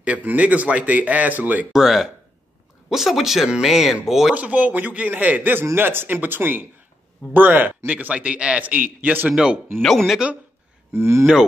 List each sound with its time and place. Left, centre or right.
0.0 s a man's voice: right
1.7 s speech: centre
4.3 s a man's voice: right
9.8 s speech: centre
10.9 s speech: right